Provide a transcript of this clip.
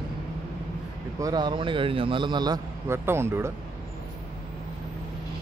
ഇപ്പോൾ ഒരു 6 മണി കഴിഞ്ഞു, എന്നാലും നല്ല വെട്ടമുണ്ട് ഇവിടെ.